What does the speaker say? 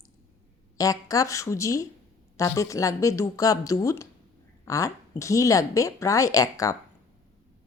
1 cup সুজি, তাতে লাগবে 2 কাপ দুধ আর ঘি লাগবে প্রায় 1 কাপ।